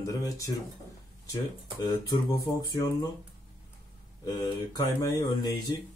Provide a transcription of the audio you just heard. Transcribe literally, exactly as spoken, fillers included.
Ve çırpıcı, e, turbo fonksiyonlu, e, kaymayı önleyici.